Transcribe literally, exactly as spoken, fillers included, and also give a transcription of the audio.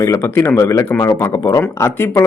பற்றி நம்ம விளக்கமாக பார்க்க போகிறோம். அத்திப்பழ.